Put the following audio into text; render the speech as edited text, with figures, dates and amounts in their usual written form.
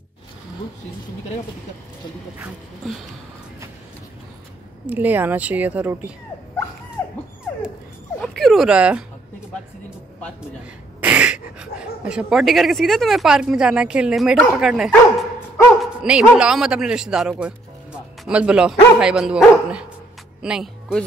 ले आना चाहिए था रोटी। अब क्यों रो रहा है? के बाद सीधे इनको पार्क में जाना। अच्छा, पॉटी करके सीधे तुम्हें पार्क में जाना है खेलने, मेढक पकड़ने। नहीं, बुलाओ मत अपने रिश्तेदारों को, मत बुलाओ भाई बंधुओं को अपने, नहीं कोई।